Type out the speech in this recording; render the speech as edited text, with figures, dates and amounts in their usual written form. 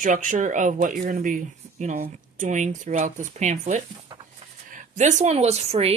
Structure of what you're going to be, you know, doing throughout this pamphlet. This one was free.